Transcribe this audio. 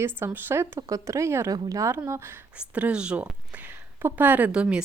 Самшиту, котрий я регулярно стрижу. Попереду мій